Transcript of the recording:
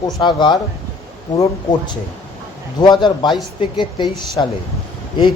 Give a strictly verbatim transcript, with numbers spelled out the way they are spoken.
কোষাগার পূরণ করছে। দু হাজার বাইশ থেকে তেইশ সালে এই।